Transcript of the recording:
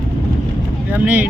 એમની.